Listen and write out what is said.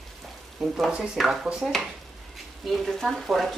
Entonces se va a cocer. Mientras tanto, por aquí.